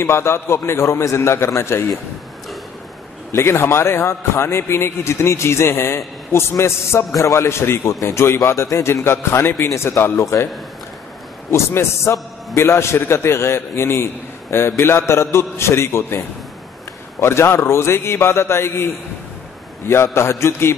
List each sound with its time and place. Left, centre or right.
0.0 s a man's voice: left
3.3 s a man's voice: left
11.5 s a man's voice: left
17.2 s a man's voice: left
19.9 s a man's voice: left